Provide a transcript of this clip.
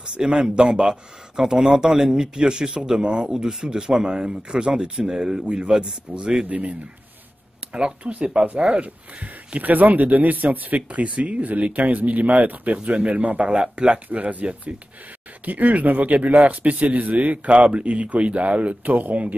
Et même d'en bas, quand on entend l'ennemi piocher sourdement au-dessous de soi-même, creusant des tunnels où il va disposer des mines. Alors tous ces passages, qui présentent des données scientifiques précises, les 15 mm perdus annuellement par la plaque eurasiatique, qui usent d'un vocabulaire spécialisé, câble hélicoïdal, toron